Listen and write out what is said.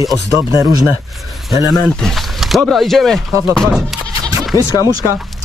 Ozdobne różne elementy. Dobra, idziemy. Pawlot, chodź. Myszka, muszka.